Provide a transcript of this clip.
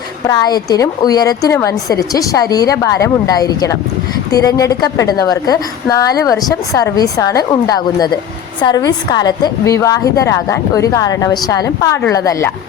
പ്രായത്തിനും ഉയരത്തിനുമനുസരിച്ച് ശരീരഭാരം ഉണ്ടായിരിക്കണം. തിരഞ്ഞെടുക്കപ്പെടുന്നവർക്ക് 4 വർഷം സർവീസാണ് ഉണ്ടാകുന്നത്. സർവീസ് കാലത്ത് വിവാഹിതരാകാൻ ഒരു കാരണവശാലും പാടുള്ളതല്ല.